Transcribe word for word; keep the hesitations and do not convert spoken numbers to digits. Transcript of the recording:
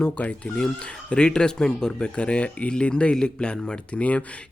ಕಾಯ್ತೀನಿ. Retracement ಬರ್ಬೇಕಾದ್ರೆ ಇಲ್ಲಿಂದ ಇಲ್ಲಿಗೆ ಪ್ಲ್ಯಾನ್ ಮಾಡ್ತೀನಿ.